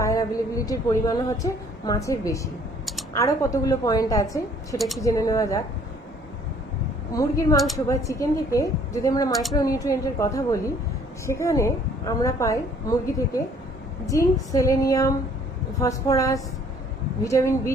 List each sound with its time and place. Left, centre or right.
0.0 s a woman's voice: centre
7.2 s a woman's voice: centre